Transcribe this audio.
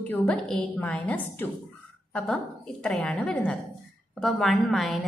Cube 8 minus 2. അപ്പം ഇത്രയാണ് വരുന്നത്. അപ്പം 1 മൈനസ്.